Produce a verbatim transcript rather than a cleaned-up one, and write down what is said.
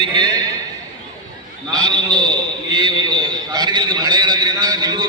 ಅದಕ್ಕೆ ನಾನೊಂದು ಈ ಒಂದು ಕಾರ್ಗಿಲ್ ಮಳೆ ಇರೋದ್ರಿಂದ ನಿಮಗೂ.